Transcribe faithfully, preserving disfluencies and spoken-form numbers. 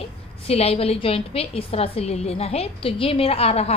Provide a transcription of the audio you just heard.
सिलाई वाले जॉइंट पे इस तरह से ले लेना है। तो ये मेरा आ रहा।